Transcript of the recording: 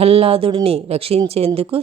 ప్రహ్లాదుడిని రక్షించేందుకు.